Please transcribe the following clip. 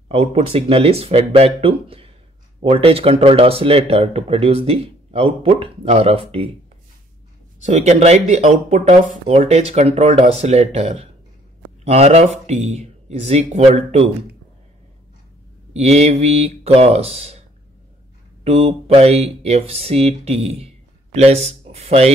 Output signal is fed back to voltage controlled oscillator to produce the output R of t. So we can write the output of voltage controlled oscillator R of t is equal to AV cos 2 pi FCT plus phi.